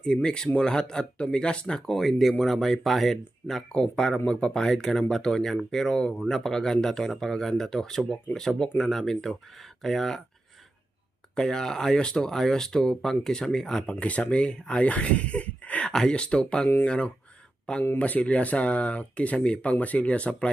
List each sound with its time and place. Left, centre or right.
0.0 s speech: centre
2.0 s speech: centre
11.3 s speech: centre
12.3 s speech: centre
14.0 s speech: left
15.9 s speech: centre